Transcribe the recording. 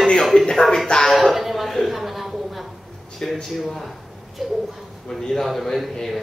นี่เหรอปิดหน้าปิดตา เป็นในวัดคุณธรรมนาภูมิครับ ชื่อเล่นชื่อว่า ชื่ออูครับ วันนี้เราจะมาเล่นเพลง